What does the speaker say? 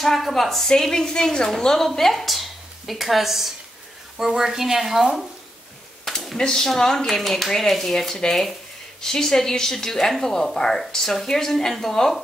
Talk about saving things a little bit because we're working at home. Miss Shalone gave me a great idea today. She said you should do envelope art. So here's an envelope.